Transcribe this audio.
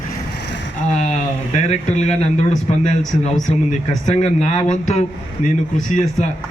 డైరెక్టర్లు కానీ అందరూ కూడా స్పందించాల్సిన అవసరం ఉంది. ఖచ్చితంగా నా వంతు నేను కృషి చేస్తా.